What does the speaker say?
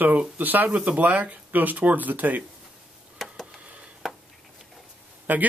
So the side with the black goes towards the tape. Now get